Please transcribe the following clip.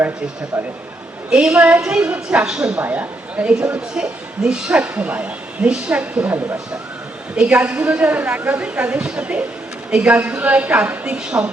চেষ্টা করে। এই মায়াটাই হচ্ছে আসল মায়া, কারণ এটা হচ্ছে নিঃস্বার্থ মায়া, নিঃস্বার্থ ভালোবাসা। এই গাছগুলো যারা লাগাবে তাদের সাথে এই গাছগুলোর একটা আত্মিক।